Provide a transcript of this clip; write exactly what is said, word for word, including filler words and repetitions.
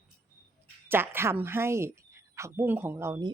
จะทำให้ผักบุ้งของเรานี้